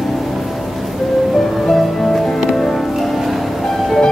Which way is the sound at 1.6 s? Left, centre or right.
Centre.